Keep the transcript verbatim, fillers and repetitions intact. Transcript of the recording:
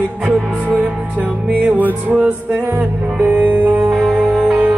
You couldn't swim, tell me what's worse than this.